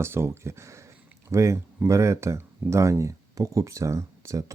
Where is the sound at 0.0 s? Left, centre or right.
Right.